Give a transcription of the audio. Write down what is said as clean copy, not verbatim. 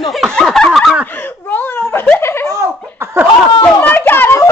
Roll it over there. Oh! Oh my God!